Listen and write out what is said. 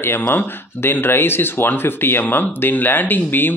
mm, then rise is 150 mm, then landing beam